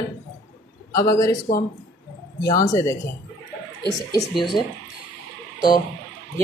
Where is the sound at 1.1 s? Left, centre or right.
Centre.